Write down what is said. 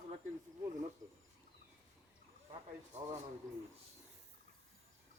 কিছু বোঝে না তো, টাকাই সব আমার।